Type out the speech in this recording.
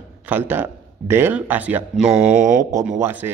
Falta de él hacia... No, ¿cómo va a ser?